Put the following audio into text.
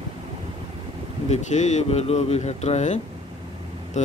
देखिए ये वैल्यू अभी घट रहा है। तो।